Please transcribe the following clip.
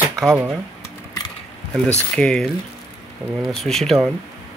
The cover and the scale. I'm going to switch it on.